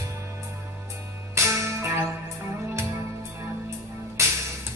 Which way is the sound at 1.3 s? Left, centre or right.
Right.